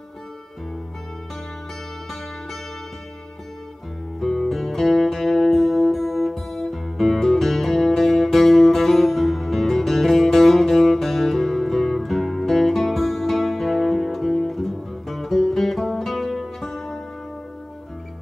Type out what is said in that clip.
(no speech)